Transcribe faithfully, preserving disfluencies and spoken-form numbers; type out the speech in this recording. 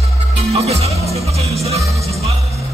Aunque sabemos que muchos de ustedes fueron sus padres.